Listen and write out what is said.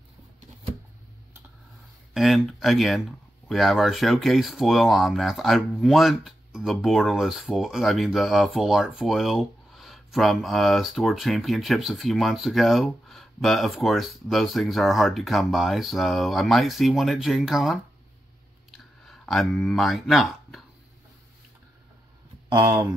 And again, we have our showcase foil Omnath. I want the borderless foil, I mean the full art foil from Store Championships a few months ago. But of course, those things are hard to come by, so I might see one at Gen Con. I might not.